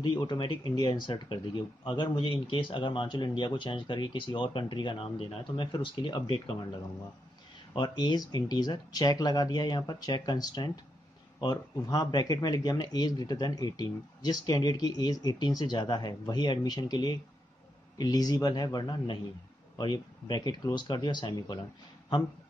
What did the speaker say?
ही automatic India insert कर देगी। अगर मुझे इन केस अगर मान चलो इंडिया को चेंज करके किसी और कंट्री का नाम देना है तो मैं फिर उसके लिए अपडेट कमांड लगाऊंगा। और as integer check लगा दिया है यहाँ पर, चेक कंस्टेंट, और वहाँ ब्रैकेट में लिख दिया हमने as greater than 18। जिस कैंडिडेट की एज 18 से ज़्यादा है वही एडमिशन के लिए एलिजिबल है, वरना नहीं है। और ये ब्रैकेट क्लोज कर दिया, सेमी कॉलन। हम।